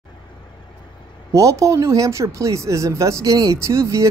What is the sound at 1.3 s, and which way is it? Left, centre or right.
Speech, right.